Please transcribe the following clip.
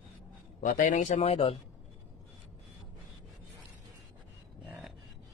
Kuha tayo ng isa mga idol. Yan.